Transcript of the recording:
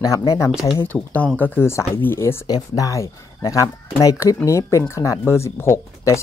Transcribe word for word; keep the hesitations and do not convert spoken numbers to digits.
นะครับแนะนำใช้ให้ถูกต้องก็คือสาย วี เอส เอฟ ได้นะครับในคลิปนี้เป็นขนาดเบอร์ สิบหก แต่